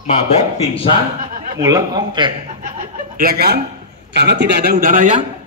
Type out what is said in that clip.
Mabok, pingsan, mules, ongkek. Ya kan? Karena tidak ada udara yang.